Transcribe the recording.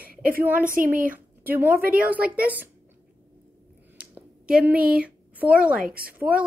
If you want to see me do more videos like this, give me 4 likes. 4